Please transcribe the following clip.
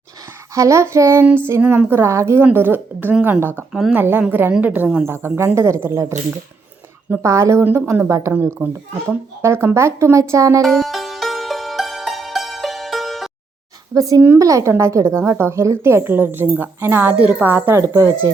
Hello friends, ഇന്ന് നമുക്ക് റാഗി കൊണ്ടൊരു ഡ്രിങ്ക് ഉണ്ടാക്കാം. ഒന്നല്ല, നമുക്ക് രണ്ട് ഡ്രിങ്ക് ഉണ്ടാക്കാം. രണ്ട് തരത്തിലുള്ള ഡ്രിങ്ക്, ഒന്ന് പാല് കൊണ്ടും ഒന്ന് ബട്ടർ മിൽക്ക് കൊണ്ടും. അപ്പം welcome back to my channel. അപ്പോൾ സിമ്പിളായിട്ട് ഉണ്ടാക്കിയെടുക്കാം കേട്ടോ, ഹെൽത്തി ആയിട്ടുള്ള ഡ്രിങ്കാണ്. അതിനാദ്യം ഒരു പാത്രം അടുപ്പിൽ വെച്ച്.